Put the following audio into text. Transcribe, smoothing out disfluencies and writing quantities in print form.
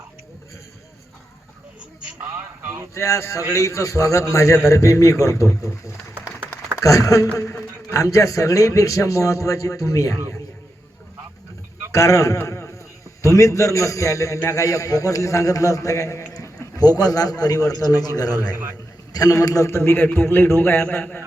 तुमच्या सगळीचं स्वागत माझ्यातर्फे मी करतो, कारण आमच्या सगळीपेक्षा महत्वाचे तुम्ही आहे. कारण तुम्हीच जर नसते आले तर मी काय या फोकसले सांगितलं असतं काय? फोकस आज परिवर्तनाची गरज आहे. त्यानं म्हटलं असतं मी काय टुकलंही ढोक आहे आता.